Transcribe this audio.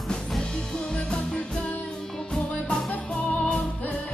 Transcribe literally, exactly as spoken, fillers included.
Senti come batte il tempo, come batte forte.